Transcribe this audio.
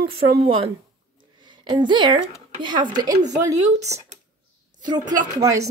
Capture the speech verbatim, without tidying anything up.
From one. And there you have the involutes through clockwise.